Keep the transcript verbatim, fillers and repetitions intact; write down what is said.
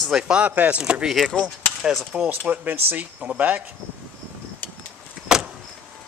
This is a five passenger vehicle, has a full split bench seat on the back.